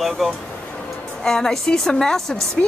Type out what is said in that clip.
Logo. And I see some massive speakers.